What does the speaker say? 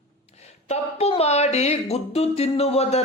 ತಪ್ಪು ಮಾಡಿ ಗುದ್ದು ತಿನ್ನುವುದರ.